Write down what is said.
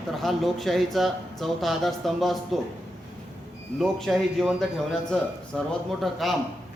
तर हा लोकशाहीचा चौथा आधारस्तंभ असतो. लोकशाही जिवंत ठेवण्याचं सर्वात मोठं काम.